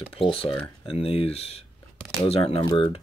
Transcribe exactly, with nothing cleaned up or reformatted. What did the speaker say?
The Pulsar, and these, those aren't numbered.